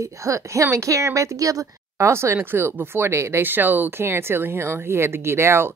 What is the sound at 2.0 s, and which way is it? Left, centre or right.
A woman's voice, right.